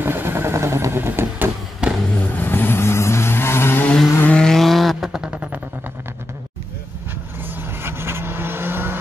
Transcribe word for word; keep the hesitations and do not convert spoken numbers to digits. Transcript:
(no speech)